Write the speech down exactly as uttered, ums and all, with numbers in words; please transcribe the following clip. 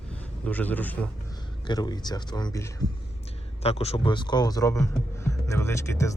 Дуже зручно керується автомобіль. Також обов'язково зробимо невеличкий тест.